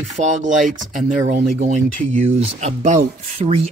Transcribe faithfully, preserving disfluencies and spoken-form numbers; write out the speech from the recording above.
Fog lights, and they're only going to use about three.